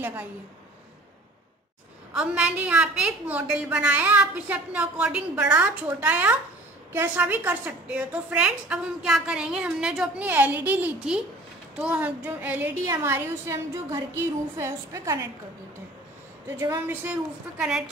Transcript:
लगाई है। अब मैंने यहाँ पे एक मॉडल बनाया है, आप इसे अपने अकॉर्डिंग बड़ा, छोटा या कैसा भी कर सकते हो। तो फ्रेंड्स, अब हम क्या करेंगे, हमने जो अपनी एलईडी ली थी, तो हम जो एलईडी हमारी उसे हम जो घर की रूफ है उस पर कनेक्ट कर देते हैं। तो जब हम इसे रूफ पे कनेक्ट